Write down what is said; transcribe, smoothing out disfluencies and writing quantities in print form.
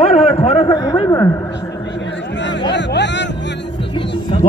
Bor, hali qarasang bo'lmaymi?